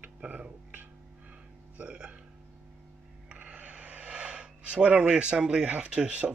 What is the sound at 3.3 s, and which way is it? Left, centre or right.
Speech, right.